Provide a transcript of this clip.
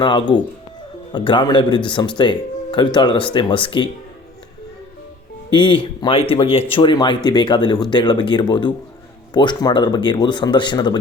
ಹಾಗೂ ಗ್ರಾಮೀಣಾಭಿವೃದ್ಧಿ ಸಂಸ್ಥೆ, ಕವಿತಾಳ ರಸ್ತೆ, ಮಸ್ಕಿ. ಈ ಮಾಹಿತಿ ಬಗ್ಗೆ ಹೆಚ್ಚುವರಿ ಮಾಹಿತಿ ಬೇಕಾದಲ್ಲಿ, ಹುದ್ದೆಗಳ ಬಗ್ಗೆ ಇರ್ಬೋದು, ಪೋಸ್ಟ್ ಮಾಡೋದ್ರ ಬಗ್ಗೆ ಇರ್ಬೋದು, ಸಂದರ್ಶನದ ಬಗ್ಗೆ.